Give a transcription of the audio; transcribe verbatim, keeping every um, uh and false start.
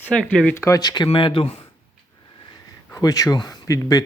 Це для відкачки меду. Хочу підбити.